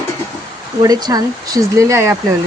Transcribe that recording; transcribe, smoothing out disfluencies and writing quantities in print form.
वडे छान शिजलेले आहे आपल्याला.